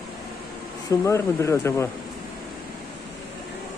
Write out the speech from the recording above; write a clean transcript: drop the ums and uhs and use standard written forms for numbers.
Şunlar mıdır acaba?